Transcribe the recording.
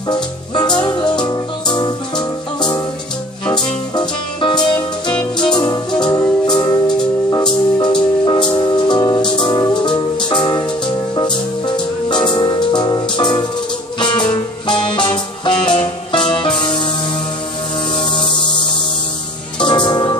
Without love on my own.